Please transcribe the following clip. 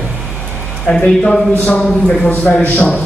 And they told me something that was very shocking.